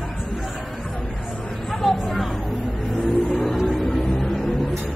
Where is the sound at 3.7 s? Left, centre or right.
Centre.